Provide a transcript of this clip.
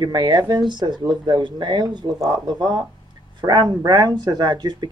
May Evans says, love those nails, love art, love art. Fran Brown says, I just